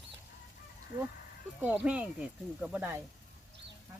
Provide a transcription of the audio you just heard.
โอ้ คือกรอบแฮงแท้ ถือก็บ่ได้